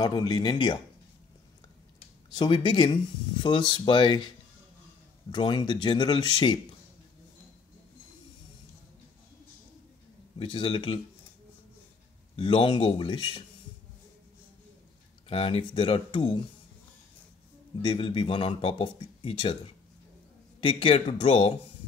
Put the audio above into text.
Not only in India. So we begin first by drawing the general shape, which is a little long ovalish, and if there are two, they will be one on top of each other. Take care to draw